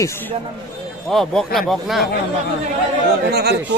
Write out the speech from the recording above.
ও বকনা, বকনা। 31।